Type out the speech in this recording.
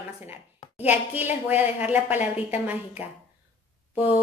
Almacenar. Y aquí les voy a dejar la palabrita mágica.